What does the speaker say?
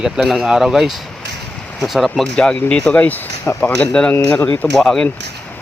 Sikat lang ng araw, guys. Masarap mag-jogging dito, guys. Napakaganda ng ano dito, buhangin.